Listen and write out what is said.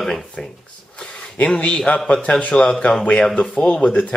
Things. In the potential outcome, we have the Fool with the Ten.